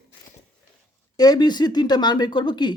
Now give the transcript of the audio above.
A B C তিনটা মান বের করবো কি?